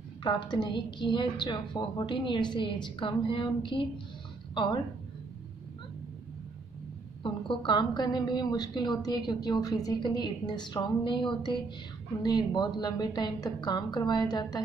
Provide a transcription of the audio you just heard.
प्राप्त नहीं की है, जो 14 ईयर से एज कम है उनकी, और उनको काम करने में भी मुश्किल होती है क्योंकि वो फिज़िकली इतने स्ट्रॉन्ग नहीं होते, उन्हें बहुत लंबे टाइम तक काम करवाया जाता है।